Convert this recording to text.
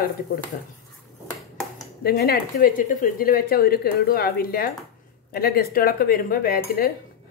പകർത്തി കൊടുക്കുക. ഇതിങ്ങനെ അടിച്ച് വെച്ചിട്ട് ഫ്രിഡ്ജിൽ വെച്ചാൽ ഒരു കേടും ആവില്ല. നല്ല ഗസ്റ്റുകളൊക്കെ വരുമ്പോൾ ബാച്ചിൽ.